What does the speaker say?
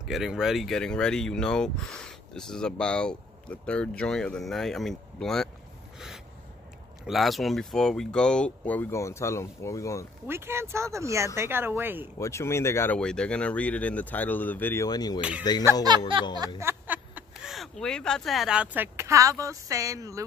Getting ready, getting ready. You know, this is about the third joint of the night. I mean, blunt. Last one before we go. Where we going? Tell them where we going. We can't tell them yet. They gotta wait. What you mean they gotta wait? They're gonna read it in the title of the video anyways. They know where we're going. We're about to head out to Cabo San Lucas.